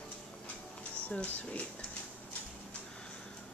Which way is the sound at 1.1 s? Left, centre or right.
Left.